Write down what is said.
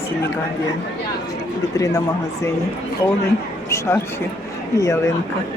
Сенегалія. Вітрина магазині. Олень в шарфі і ялинка.